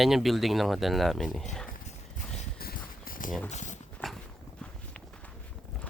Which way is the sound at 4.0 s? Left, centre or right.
Left.